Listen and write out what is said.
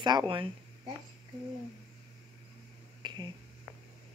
That one? That's green. Okay.